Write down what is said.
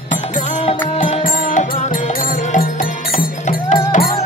Rama Rama, Hare Hare.